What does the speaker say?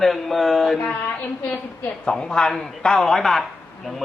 10,000 ปากกา MK 17 2,900 บาท